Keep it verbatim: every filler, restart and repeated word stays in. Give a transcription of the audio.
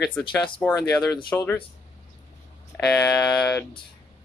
It's the chest more and the other the shoulders. And.